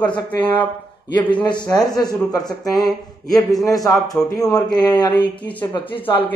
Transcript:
कर सकते हैं आप। ये बिजनेस शहर से शुरू कर सकते हैं। ये बिजनेस आप छोटी उम्र के हैं, यानी 21 से 25 साल के।